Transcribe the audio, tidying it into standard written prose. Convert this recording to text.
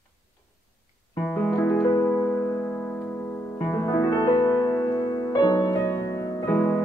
(no speech)